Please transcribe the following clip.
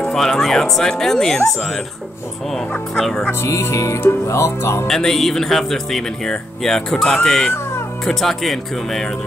Fought on the outside and the inside. Oh, clever. Tee-hee, welcome. And they even have their theme in here. Yeah, Kotake and Kume are their